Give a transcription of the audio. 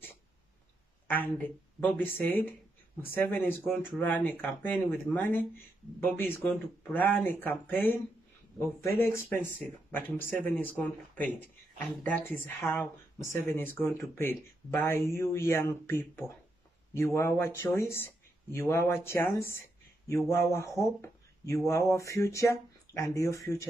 And Bobi said, Museveni is going to run a campaign with money. Bobi is going to run a campaign of very expensive, but Museveni is going to pay it. And that is how Museveni is going to pay it. By you young people. You are our choice, you are our chance, you are our hope, you are our future, and your future.